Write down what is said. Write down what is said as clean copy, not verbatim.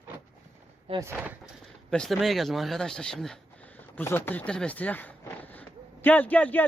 Evet. Beslemeye geldim arkadaşlar şimdi. Buzlattırıkları besleyeceğim. Gel gel gel.